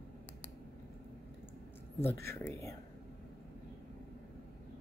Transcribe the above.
Luxury.